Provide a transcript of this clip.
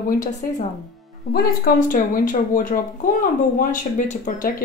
winter season. When it comes to a winter wardrobe, goal number one should be to protect